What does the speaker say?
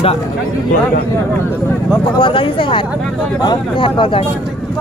Keluarganya sehat? Sehat keluarganya.